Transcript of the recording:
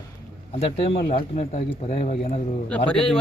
ಅಂಥ ಟೈಮಲ್ಲಿ ಆಲ್ಟರ್ನೇಟ್ ಆಗಿ ಪರ್ಯಾಯವಾಗಿ ಏನಾದರೂ.